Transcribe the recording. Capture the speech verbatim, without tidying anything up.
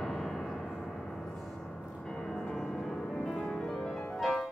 (no speech)